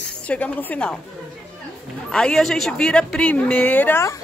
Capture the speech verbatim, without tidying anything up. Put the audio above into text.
Chegamos no final. Aí a gente vira a primeira.